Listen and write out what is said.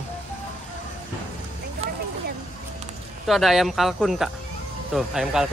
Itu ada ayam kalkun, Kak. Tuh, ayam kalkun.